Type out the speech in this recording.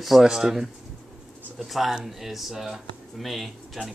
For Steven. So the plan is for me, Johnny.